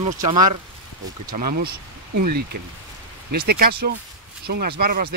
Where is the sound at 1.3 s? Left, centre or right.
Right.